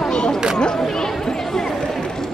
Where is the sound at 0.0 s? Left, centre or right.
Left.